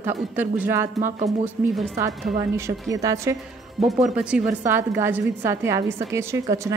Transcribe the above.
તથા ઉત્તર ગુજરાતમાં કમોસમી વરસાદ થવાની શક્યતા છે. બપોર પછી વરસાદ ગાજવીજ સાથે આવી શકે છે. કચ્છના